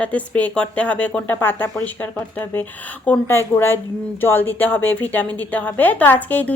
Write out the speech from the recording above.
Spray করতে হবে, কোনটা পাতা পরিষ্কার করতে হবে, কোনটায় গোড়ায় জল দিতে হবে, ভিটামিন দিতে হবে। তো আজকে এই দুই